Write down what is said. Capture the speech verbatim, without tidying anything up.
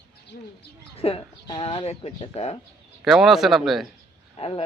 আরে কইতেছ। কেমন আছেন আপনি? আল্লাহ।